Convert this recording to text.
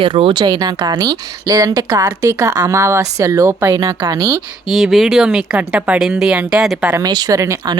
రోజైనా కానీ, లేదంటే కార్తీక అమావాస్య లోపైనా కానీ ఈ వీడియో మీ కంట పడింది అంటే అది పరమేశ్వరుని.